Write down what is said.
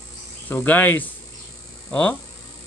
So guys, oh.